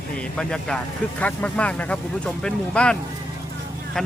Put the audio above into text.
นี่บรรยากาศคึกคักมาก ๆ นะครับคุณผู้ชมเป็นหมู่บ้าน